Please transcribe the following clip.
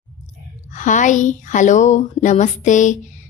Hi, hello, నమస్తే.